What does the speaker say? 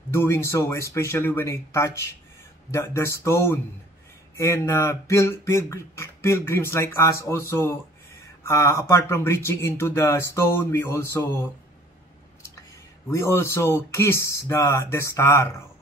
Doing so, especially when I touch the stone. And pilgrims like us also, apart from reaching into the stone, we also kiss the star.